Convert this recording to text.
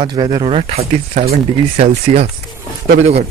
आज वेदर हो रहा है 37 डिग्री सेल्सियस। तभी तो घर।